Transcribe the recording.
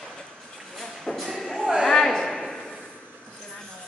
Nice.